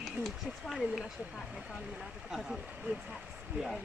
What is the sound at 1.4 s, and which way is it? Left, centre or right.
Speech, centre.